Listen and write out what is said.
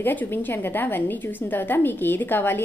చూపించాను కదా, అవన్నీ చూసిన తర్వాత మీకు ఏది కావాలి.